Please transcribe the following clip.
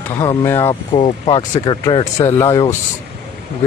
मैं आपको पाक सेक्रेटरीट से लाइव।